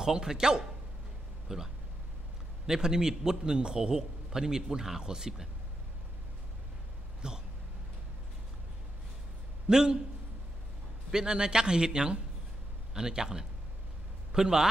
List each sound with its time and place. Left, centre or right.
0.0 s a man's voice: centre
7.2 s a sound: centre
9.7 s a man's voice: centre
11.1 s a man's voice: centre